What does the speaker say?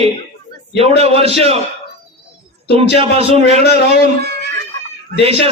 एवढं वर्ष तुमच्यापासून वेगळं राहून देशा.